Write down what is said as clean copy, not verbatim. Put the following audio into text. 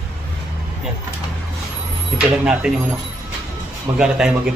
Yan. Ito lang natin yung ano. Magkano tayo mag